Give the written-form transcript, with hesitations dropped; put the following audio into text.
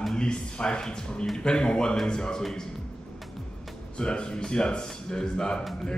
At least 5 feet from you, depending on what lens you're also using, so that you see that there is that blur.